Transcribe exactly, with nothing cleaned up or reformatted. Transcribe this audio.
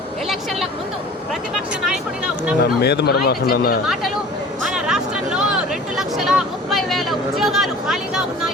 ఎలక్షన్లకు ముందు ప్రతిపక్ష నాయకుడిగా ఉన్నప్పుడు మీద మడమాకండి ఆయన చెప్పిన మాటలు, మన రాష్ట్రంలో రెండు లక్షల ముప్పై వేల ఉద్యోగాలు ఖాళీగా ఉన్నాయి.